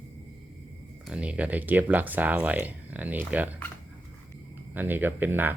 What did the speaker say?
อันนี้ก็ได้เก็บรักษาไว้ อันนี้ก็เป็นนาค